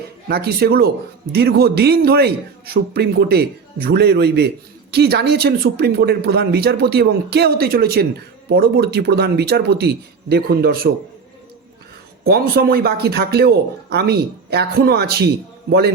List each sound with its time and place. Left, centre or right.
0.3 s speech: right
12.2 s speech: right